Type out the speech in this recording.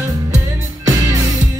Anything.